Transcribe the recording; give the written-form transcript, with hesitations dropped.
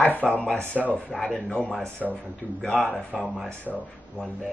I found myself. I didn't know myself, and through God, I found myself one day.